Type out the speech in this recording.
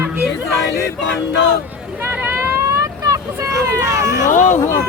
Israeli পণ্য। আল্লাহু।